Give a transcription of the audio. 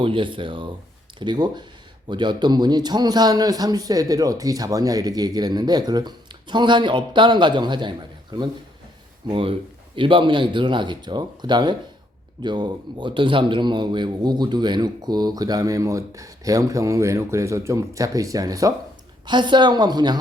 올렸어요. 그리고 뭐지 어떤 분이 청산을 30세대를 어떻게 잡았냐 이렇게 얘기를 했는데, 그걸 청산이 없다는 가정을 하자 이 말이에요. 그러면 뭐 일반 분양이 늘어나겠죠. 그 다음에 어떤 사람들은 뭐 왜 5구도 왜 놓고, 그 다음에 뭐 대형평은 왜 놓고, 그래서 좀 복잡해지지 않아서 84형만 분양.